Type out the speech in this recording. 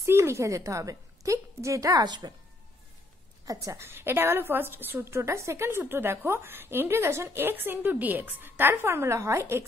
C লিখে যেতে হবে, ঠিক যেটা আসবে। আচ্ছা, এটা গেল ফার্স্ট সূত্রটা। সেকেন্ড সূত্র দেখো, integration x into dx, তার ফর্মুলা হয়।